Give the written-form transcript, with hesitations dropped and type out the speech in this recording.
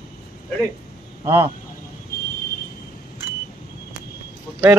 Ready? ହଁ।